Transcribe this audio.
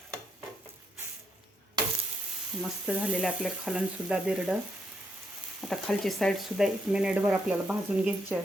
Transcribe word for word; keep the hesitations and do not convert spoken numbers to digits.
मस्त झालेलं आहे आपलं खालनसुद्धा बिरडं. आता खालची साईडसुद्धा एक मिनिटभर आपल्याला भाजून घ्यायची आहे.